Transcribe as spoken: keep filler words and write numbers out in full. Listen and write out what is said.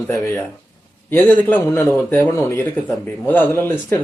தேவையா? எது எதுக்கெல்லாம் முன் அனுபவம் தேவைன்னு ஒன்று இருக்கு தம்பி. முதல் அதில் லிஸ்ட்.